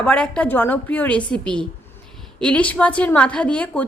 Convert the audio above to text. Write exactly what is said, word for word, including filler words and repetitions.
আবার একটা জনপ্রিয় রেসিপি, ইলিশ মাছের মাথা দিয়ে।